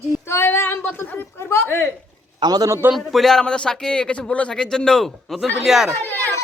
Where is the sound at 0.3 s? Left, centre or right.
Left.